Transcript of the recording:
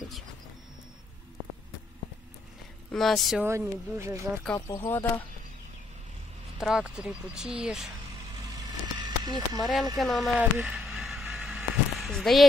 У нас сьогодні дуже жарка погода. В тракторі потієш. Ні хмаринки на небі. Здається.